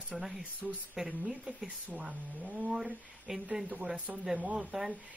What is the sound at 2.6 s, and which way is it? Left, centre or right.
Speech, centre.